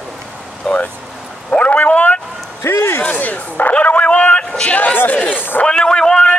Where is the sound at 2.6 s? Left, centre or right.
Left.